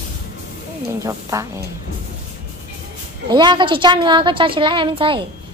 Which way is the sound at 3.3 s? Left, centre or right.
Centre.